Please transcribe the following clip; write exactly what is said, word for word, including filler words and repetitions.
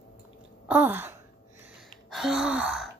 Oh. Oh.